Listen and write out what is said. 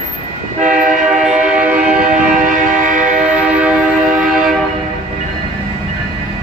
(no speech)